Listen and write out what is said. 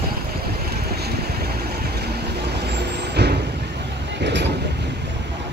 (no speech)